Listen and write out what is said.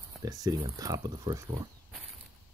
that's sitting on top of the first floor.